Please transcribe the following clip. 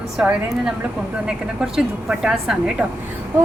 സ്വാഗതം. ഇന്ന് നമ്മൾ കൊണ്ടുവന്നേക്കുന്ന കുറച്ച് ദുപ്പട്ടാസാണ് കേട്ടോ.